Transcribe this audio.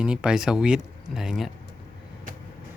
นี่ไปสวิตช์อะไรเงี้ย